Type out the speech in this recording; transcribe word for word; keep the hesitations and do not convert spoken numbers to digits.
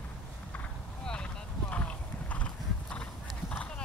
Good, and then whoa.